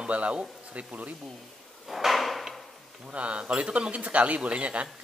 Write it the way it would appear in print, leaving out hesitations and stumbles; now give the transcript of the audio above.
Balawu 10.000. Murah. Kalau itu kan mungkin sekali bolehnya kan?